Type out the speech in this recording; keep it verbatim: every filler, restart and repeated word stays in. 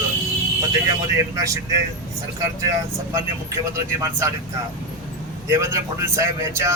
पण त्याच्यामध्ये एकनाथ शिंदे सरकारच्या सन्मान्य मुख्यमंत्र्यांची माणसं आलीत का? देवेंद्र फडणवीस साहेब याच्या.